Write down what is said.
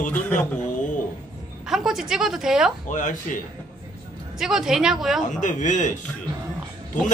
얻었냐고. 한 꼬치 찍어도 돼요? 어이 아저씨. 찍어도 되냐고요? 안 돼, 왜, 씨. 돈.